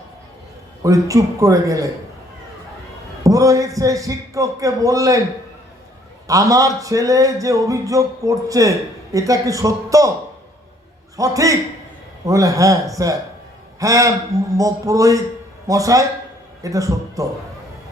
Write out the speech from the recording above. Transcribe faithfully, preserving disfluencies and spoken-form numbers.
উনি চুপ করে গেলেন। পুরোহিত সেই শিক্ষককে বললেন, আমার ছেলে যে অভিযোগ করছে এটা কি সত্য, সঠিক? বলে হ্যাঁ স্যার, হ্যাঁ পুরোহিত মশাই, এটা সত্য।